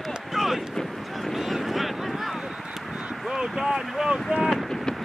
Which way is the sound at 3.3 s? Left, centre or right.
Centre.